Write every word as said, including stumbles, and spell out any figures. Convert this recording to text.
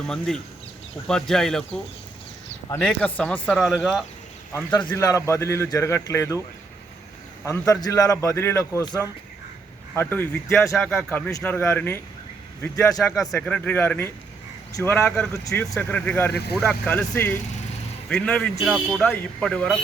మంది ఉపాధ్యాయులకు అనేక సంవత్సరాలుగా అంతర్జిల్లాల బదిలీలు జరగట్లేదు. అంతర్జిల్లాల బదిలీల కోసం అటు విద్యాశాఖ కమిషనర్ గారిని, విద్యాశాఖ సెక్రటరీ గారిని, చివరాఖరకు చీఫ్ సెక్రటరీ గారిని కూడా కలిసి విన్నవించినా కూడా ఇప్పటి వరకు.